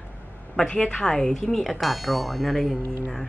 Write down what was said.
ประเทศไทยที่มีอากาศร้อนอะไรอย่างนี้นะ